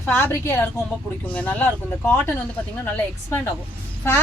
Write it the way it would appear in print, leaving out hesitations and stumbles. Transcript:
ஃபேப்ரிக்கே எல்லாருக்கும் ரொம்ப பிடிக்குங்க, நல்லா இருக்கும். இந்த காட்டன் வந்து பார்த்தீங்கன்னா நல்லா எக்ஸ்பேண்ட் ஆகும்.